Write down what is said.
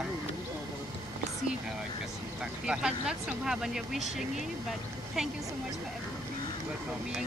Sngi. Te paralok sngewbha ban ïa wish ïa ngi, but thank you so much for everything, for being